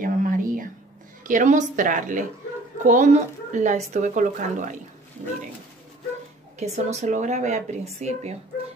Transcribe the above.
Llama María. Quiero mostrarle cómo la estuve colocando ahí. Miren, que eso no se lo grabé al principio.